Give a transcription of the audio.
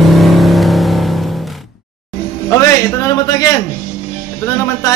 Okay, ito na naman again. Ito na naman tayo.